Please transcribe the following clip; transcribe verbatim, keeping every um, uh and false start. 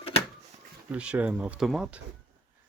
Включаємо автомат.